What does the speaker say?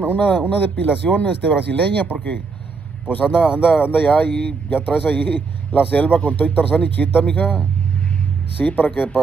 Una depilación brasileña, porque pues anda ya ahí, ya traes ahí la selva con todo y Tarzán y Chita, mija. Sí, para que